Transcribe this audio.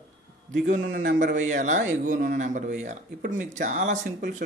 దిగువనున్న number వేయాలా, ఎగువనున్న number వేయాలా? ఇప్పుడు మీకు చాలా సింపుల్.